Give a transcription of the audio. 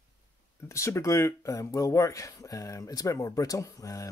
The super glue will work. It's a bit more brittle.